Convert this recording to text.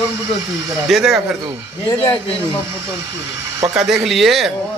दे देगा फिर तू? दे देगा। पक्का देख लिए।